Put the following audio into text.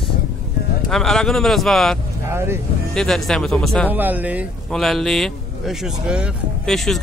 Həm əlaqə nömrəniz var. Həri. De də zəhmət olmasa. 050 050 540. 540.